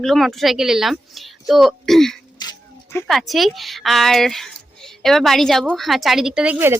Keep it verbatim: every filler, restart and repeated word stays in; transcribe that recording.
Motor cycle এলাম, তো খুব কাছেই। আর এবার বাড়ি যাব। আর চারিদিকটা দেখবে।